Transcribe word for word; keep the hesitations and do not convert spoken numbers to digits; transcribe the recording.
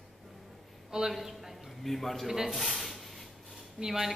Olabilir belki. Bir de Mimar cevabı. Mimarlık.